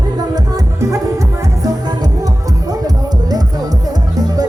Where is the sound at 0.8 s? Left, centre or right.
Right.